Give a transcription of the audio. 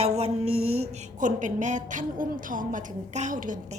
วันนี้คนเป็นแม่ท่านอุ้มท้องมาถึง 9 เดือนเต็ม